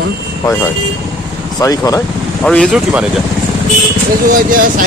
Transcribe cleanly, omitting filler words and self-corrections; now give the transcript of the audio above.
হয়, 400 নাই। আৰু এইযোৰ কিমান এতিয়া? এইযোৰ এতিয়া।